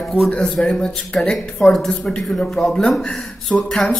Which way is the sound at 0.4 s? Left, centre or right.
Centre.